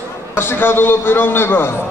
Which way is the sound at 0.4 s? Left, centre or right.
Left.